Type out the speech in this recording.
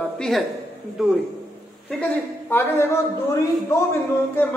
है दूरी। ठीक है जी, आगे देखो, दूरी दो बिंदुओं के।